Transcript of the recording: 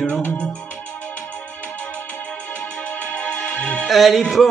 Elle est.